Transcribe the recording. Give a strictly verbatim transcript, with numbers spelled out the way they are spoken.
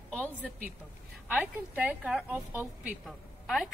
All the people. I can take care of all people. I.